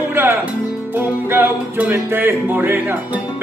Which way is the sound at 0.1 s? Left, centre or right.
Right.